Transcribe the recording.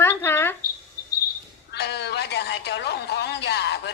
านคะ เออ ว่าจะให้เจ้าลงของยาเพิ่น